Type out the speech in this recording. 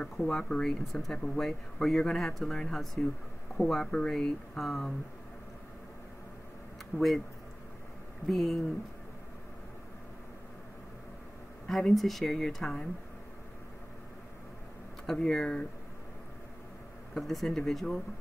Cooperate in some type of way, or you're going to have to learn how to cooperate with having to share your time of this individual.